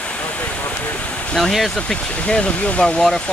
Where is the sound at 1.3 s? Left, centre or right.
Centre.